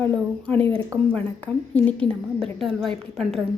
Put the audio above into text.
Hello, அனைவருக்கும் வணக்கம். இன்றைக்கி நம்ம பிரெட் அல்வா எப்படி பண்ணுறதுன்னு